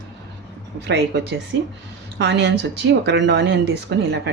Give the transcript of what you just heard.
ఫ్రైకి వచ్చేసి ఆనియన్స్ వచ్చి ఒక 2 ఆనియన్ తీసుకుని ఇలా కట్.